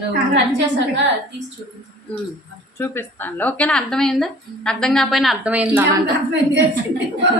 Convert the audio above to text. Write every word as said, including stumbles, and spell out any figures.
Cut చేశాక తీసి చూపించు. ఉమ్, చూపిస్తాను. ఓకేనా? అర్థమైందా? అర్థం కాకపోయినా అర్థమైందా అనండి. అర్థమైంది.